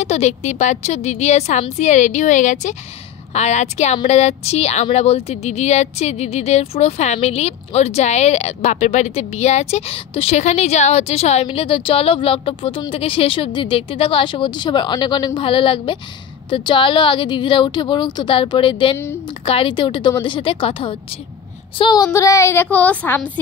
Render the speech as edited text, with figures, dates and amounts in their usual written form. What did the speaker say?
তো দেখতেই পাচ্ছ দিদি আর শামসিয়া রেডি হয়ে গেছে। আর আজকে আমরা যাচ্ছি, আমরা বলতে দিদি যাচ্ছে, দিদিদের পুরো ফ্যামিলি, ওর জায়ের বাপের বাড়িতে বিয়ে আছে, তো সেখানেই যাওয়া হচ্ছে সবাই মিলে। তো চলো ব্লগটা প্রথম থেকে শেষ অবধি দেখতে থাকো, আশা করছি সবার অনেক অনেক ভালো লাগবে। তো চলো আগে দিদিরা উঠে পড়ুক, তো তারপরে দেন গাড়িতে উঠে তোমাদের সাথে কথা হচ্ছে। সো বন্ধুরা, এই দেখো শামসি।